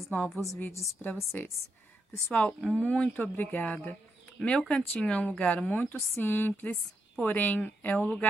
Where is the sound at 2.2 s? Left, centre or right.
Centre.